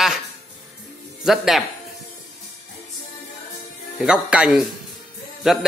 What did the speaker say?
Rất đẹp. Góc cạnh rất đẹp.